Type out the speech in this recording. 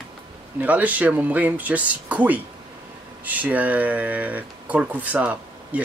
נראה לי שהם אומרים שיש סיכוי שכל קופסה יש.